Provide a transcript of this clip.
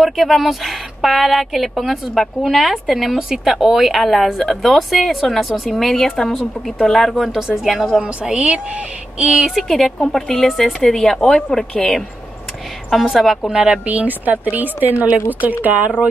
Porque vamos para que le pongan sus vacunas. Tenemos cita hoy a las 12, son las 11:30, estamos un poquito largo, entonces ya nos vamos a ir. Y sí quería compartirles este día hoy porque vamos a vacunar a Bing. Está triste, no le gusta el carro.